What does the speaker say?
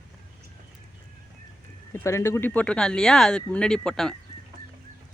இப்போ 2 குட்டி போட்டிருக்கான் இல்லையா, அதுக்கு முன்னாடி போட்டவன்.